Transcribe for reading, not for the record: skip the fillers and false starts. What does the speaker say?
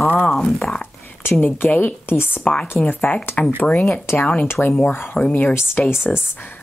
Calm that, to negate the spiking effect and bring it down into a more homeostasis.